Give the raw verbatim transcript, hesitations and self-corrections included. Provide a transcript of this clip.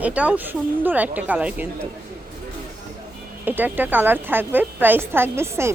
এটাও সুন্দর একটা কালার কিন্তু, এটা একটা কালার থাকবে, প্রাইস থাকবে সেম।